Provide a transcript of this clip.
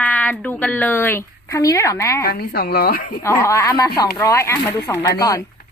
มาดูกันเลย ทางนี้ด้วยเหรอแม่ ทางนี้200 อ๋อเอามา200อ่ะมาดู200ก่อน